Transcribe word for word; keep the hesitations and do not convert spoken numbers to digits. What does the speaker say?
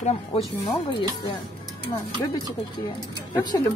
Прям очень много, если, ну, любите такие. Вообще.